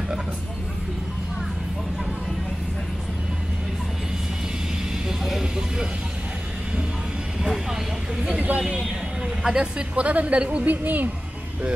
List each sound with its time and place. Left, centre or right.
5.0 s music: centre
8.4 s a sound: right
9.4 s a woman's voice: centre
10.7 s speech: right